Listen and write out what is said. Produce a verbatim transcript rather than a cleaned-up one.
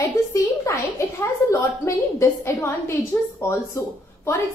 At the same time, it has a lot many disadvantages also. For